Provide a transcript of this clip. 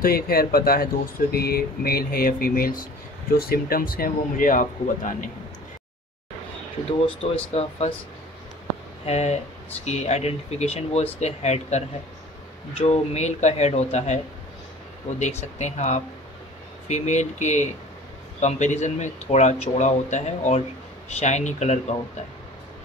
तो ये खैर पता है दोस्तों कि ये मेल है या फीमेल्स, जो सिम्टम्स हैं वो मुझे आपको बताने हैं। तो दोस्तों इसका फर्स्ट है इसकी आइडेंटिफिकेशन, वो इसके हेड कर है। जो मेल का हेड होता है वो देख सकते हैं आप, फीमेल के कंपैरिजन में थोड़ा चौड़ा होता है और शाइनी कलर का होता है।